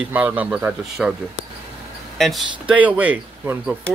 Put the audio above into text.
Model numbers I just showed you. And stay away from the